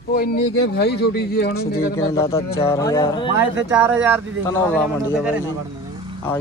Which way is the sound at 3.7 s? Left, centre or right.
Centre.